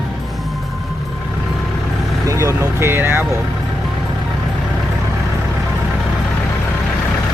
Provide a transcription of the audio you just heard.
เครื่องยนต์โอเคนะครับผม